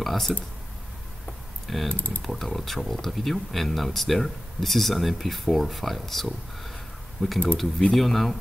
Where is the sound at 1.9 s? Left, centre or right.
Left.